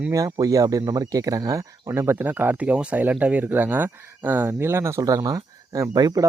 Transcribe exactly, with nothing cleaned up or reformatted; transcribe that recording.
உண்மையாக பொய்யா அப்படின்ற மாதிரி கேட்குறாங்க. உடனே பார்த்தீங்கன்னா கார்த்திகாவும் சைலண்ட்டாகவே இருக்கிறாங்க. நிலா என்ன சொல்கிறாங்கன்னா, பயப்படா.